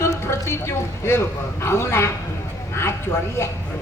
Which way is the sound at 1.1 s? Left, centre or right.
Left.